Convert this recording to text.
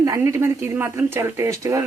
అన్నిటి మీదకి ఇది మాత్రం చాలా టేస్ట్గా.